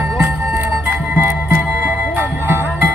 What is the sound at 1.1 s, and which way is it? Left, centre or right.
Music, right.